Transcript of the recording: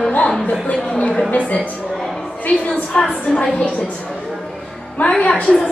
1, but blink and you could miss it. 3 feels fast and I hate it. My reactions as